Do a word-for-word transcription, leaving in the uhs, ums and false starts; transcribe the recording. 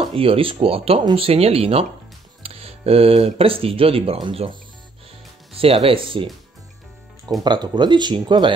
Io riscuoto un segnalino eh, prestigio di bronzo. Se avessi comprato quello di cinque avrei